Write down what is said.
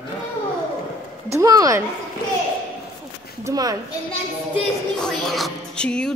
Damon. Damon. And that's Disneyland. Do you